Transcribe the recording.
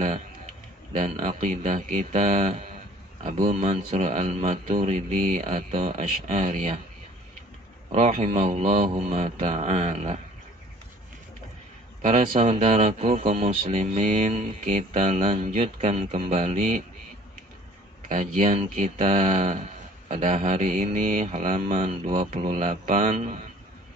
Dan akidah kita Abu Mansur Al-Maturidi atau Asy'ariyah rahimahullahu ta'ala. Para saudaraku kaum muslimin, kita lanjutkan kembali kajian kita pada hari ini halaman 28.